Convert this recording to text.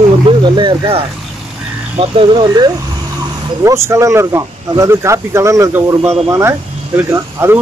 வந்து வெள்ளையாக இருக்கா, மற்ற இதில் வந்து ரோஸ் கலரில் இருக்கும், அதாவது காப்பி கலரில் இருக்க ஒரு மாதமான இருக்கும். அதுவும்.